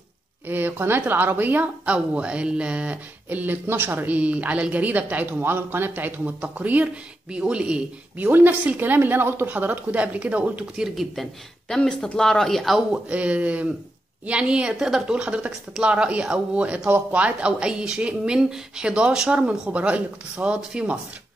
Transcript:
قناة العربية أو اللي اتنشر على الجريدة بتاعتهم وعلى القناة بتاعتهم التقرير بيقول إيه؟ بيقول نفس الكلام اللي أنا قلته لحضراتكم ده قبل كده وقلته كتير جدا. تم استطلاع رأي أو يعني تقدر تقول حضرتك استطلاع رأي أو توقعات أو أي شيء من 11 من خبراء الاقتصاد في مصر.